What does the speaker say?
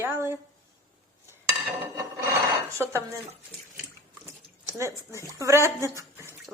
Що там не вредне.